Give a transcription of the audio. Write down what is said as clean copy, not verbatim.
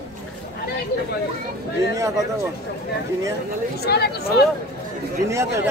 জিনিয়া কত? জিনিয়া, জিনিয়া তো।